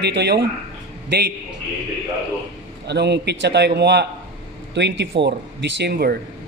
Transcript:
Dito yung date. Anong petsa tayo kumuha? 24 December.